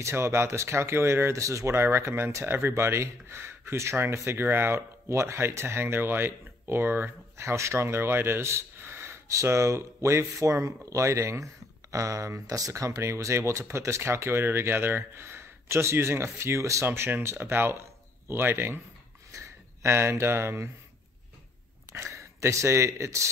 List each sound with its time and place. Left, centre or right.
0.0 s speech: right
21.9 s speech: right